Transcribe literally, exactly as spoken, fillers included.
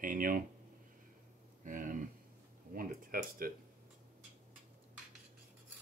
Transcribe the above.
And I wanted to test it.